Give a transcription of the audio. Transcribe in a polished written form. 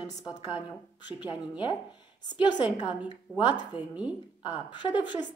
Spotkaniu przy pianinie z piosenkami łatwymi, a przede wszystkim.